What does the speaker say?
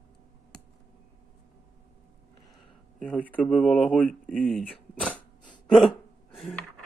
Ja, hogy kb. Valahogy így.